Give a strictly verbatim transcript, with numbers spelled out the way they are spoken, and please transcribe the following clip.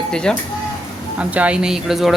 त्याच्या. आमच्या आईने इकडं जोड.